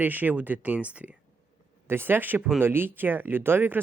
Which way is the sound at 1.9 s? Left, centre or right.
Right.